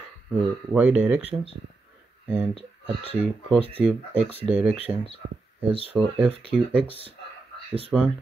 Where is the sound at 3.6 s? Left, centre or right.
Right.